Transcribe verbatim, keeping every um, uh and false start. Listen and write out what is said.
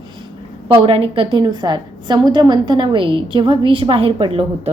पौराणिक कथेनुसार समुद्र मंथनावेळी जेव्हा विष बाहेर पडलं होतं.